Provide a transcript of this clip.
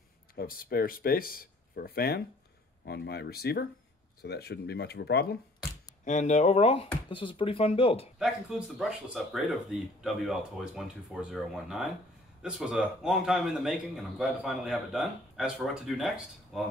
Of spare space for a fan on my receiver, so that shouldn't be much of a problem. And overall, this was a pretty fun build. That concludes the brushless upgrade of the WLtoys 124019. This was a long time in the making, and I'm glad to finally have it done. As for what to do next, well,